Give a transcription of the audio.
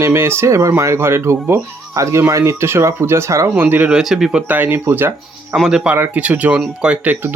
নেমে এসে এবার মায়ের ঘরে ঢুকবো। আজকে মায়ের নিত্যসেবা পূজা ছাড়াও মন্দিরে রয়েছে বিপত্তারিণী পূজা। আমাদের পাড়ার কিছু জন কয়েকটা একটু।